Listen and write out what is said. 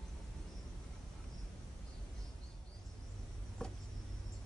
(no speech)